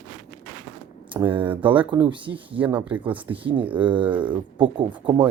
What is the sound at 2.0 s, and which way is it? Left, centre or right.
Speech, right.